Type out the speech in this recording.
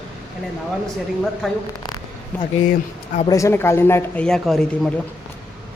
એટલે નાવાનું સેટિંગ નથી થયું. બાકી આપણે છે ને કાલની નાઇટ અહીંયા કરી હતી મતલબ.